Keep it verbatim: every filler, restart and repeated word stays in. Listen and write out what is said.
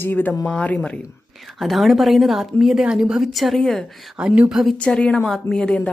ജീവിതം മാറി മറിയും. അതാണ് പറയുന്നത്, ആത്മീയത അനുഭവിച്ചറിയ്, അനുഭവിച്ചറിയണം ആത്മീയത എന്താ.